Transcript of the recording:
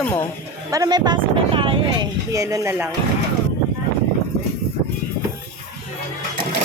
Mo. Para may baso na tayo eh. Yellow na lang.